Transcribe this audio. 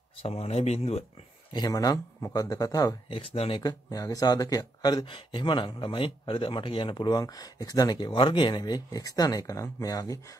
සමානයි බිංදුව. එහෙමනම් මොකද්ද කතාව? X ධන 1 මෙයාගේ සාධකයක්. හරිද? එහෙමනම් ළමයි, හරිද, මට කියන්න පුළුවන් x ධන එකේ වර්ගය නෙවෙයි, x ධන 1 නම් මෙයාගේ.